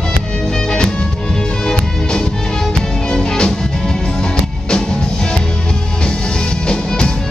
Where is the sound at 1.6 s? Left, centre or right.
Centre.